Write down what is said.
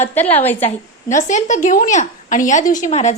अत्तर लावायचं आहे, नसेल तर घेऊन या आणि या दिवशी महाराज.